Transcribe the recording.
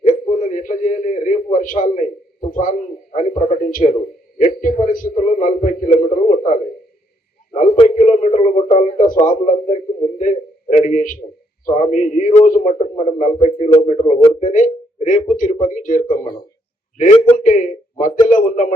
ఎక్కువ ఉన్నది. ఎట్లా చేయాలి? రేపు వర్షాలని తుఫాన్ అని ప్రకటించారు. ఎట్టి పరిస్థితుల్లో 40 కిలోమీటర్లు కొట్టాలి. 40 కిలోమీటర్లు కొట్టాలంటే స్వాములందరికీ ముందే రెడీ చేసినాం. స్వామి, ఈ రోజు మట్టుకు మనం 40 కిలోమీటర్లు కొడితేనే రేపు తిరుపతికి చేరుతాం మనం. లేకుంటే మధ్యలో ఉన్న.